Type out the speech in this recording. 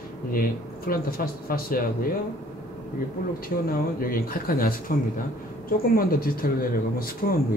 이게 plantar fascia고요. 여기 볼록 튀어나온 여기 calcaneal spur입니다. 조금만 더 distal로 내려가면 spur만 보이죠.